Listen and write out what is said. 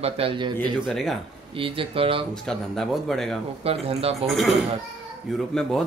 बतायल जाइत ये जो करेगा, ई जे करब, उसका धंधा बहुत बढ़ेगा। ओकर धंधा बहुत बढ़त। यूरोप में बहुत।